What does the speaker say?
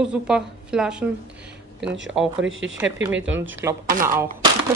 Super Flaschen. Bin ich auch richtig happy mit und ich glaube Anna auch.